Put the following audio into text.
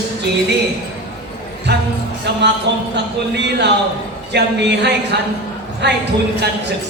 จีนี่ ทางสมาคมตระกูลลี้เราจะมีให้ทุนการศึก